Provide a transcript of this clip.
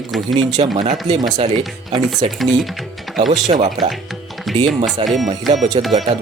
गृहिणींच्या मनातले मसाले आणि चटणी अवश्य वापरा. DM मसाले महिला बचत गटात.